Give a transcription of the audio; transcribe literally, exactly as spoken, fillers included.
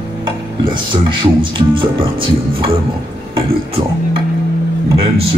La seule chose qui nous appartienne vraiment est le temps. Même si